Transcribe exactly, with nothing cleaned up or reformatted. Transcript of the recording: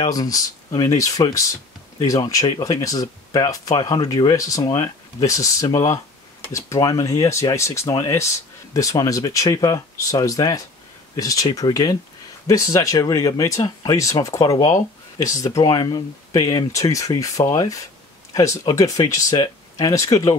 Thousands. I mean, these Flukes, these aren't cheap. I think this is about five hundred U S or something like that. This is similar. This Brymen here, C eight six nine S. This one is a bit cheaper, so is that. This is cheaper again. This is actually a really good meter. I used this one for quite a while. This is the Brymen B M two three five. Has a good feature set and it's a good little